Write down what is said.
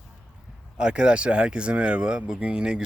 Arkadaşlar herkese merhaba. Bugün yine